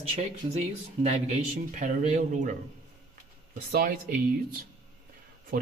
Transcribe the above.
Check this navigation parallel ruler. The size is